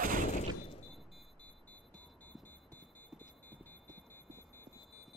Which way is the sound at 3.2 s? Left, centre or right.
Left.